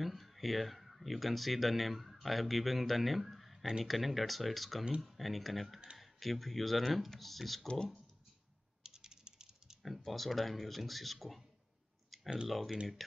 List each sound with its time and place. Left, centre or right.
0.0 s speech: centre
8.8 s typing: centre
9.8 s speech: centre
12.4 s speech: centre